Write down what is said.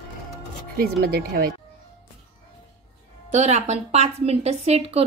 फ्रीजमध्ये ठेवायचं. तर आपण 5 मिनटं सेट करू.